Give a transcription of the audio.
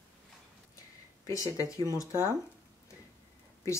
5 ədəd yumurta, 1